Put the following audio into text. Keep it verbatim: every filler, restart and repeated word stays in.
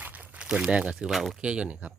ต้นแดงก็ถือว่าโอเคอยู่นี่ครับ